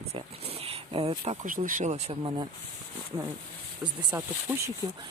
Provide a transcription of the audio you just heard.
Також лишилося в мене з десяток кущиків.